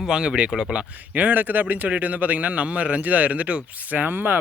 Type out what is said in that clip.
வாங்க வீடியோ குழப்பலாம். என்ன நடக்குது அப்படின்னு சொல்லிட்டு வந்து பார்த்தீங்கன்னா, நம்ம ரஞ்சிதா இருந்துட்டு செம்ம.